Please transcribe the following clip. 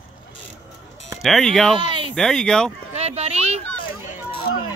There you go. Nice. There you go. Good, buddy.